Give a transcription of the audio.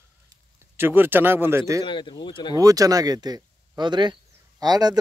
ಚಿಗುರು ಚೆನ್ನಾಗಿ ಬಂದೈತಿ, ಹೂವು ಚೆನ್ನಾಗೈತಿ, ಹೌದ್ರಿ. ಆನಂತರ.